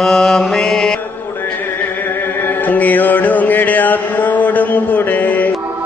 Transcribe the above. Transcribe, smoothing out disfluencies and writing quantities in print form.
ആമേൻ. അങ്ങയോടും അങ്ങയുടെ ആത്മാവോടും കൂടെ.